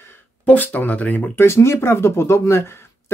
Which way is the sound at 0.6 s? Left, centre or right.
Left.